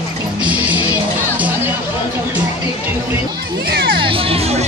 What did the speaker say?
Here.